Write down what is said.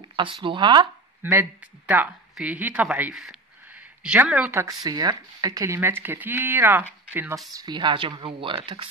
أصلها مد، فيه تضعيف. جمع تكسير، الكلمات كثيرة في النص فيها جمع تكسير.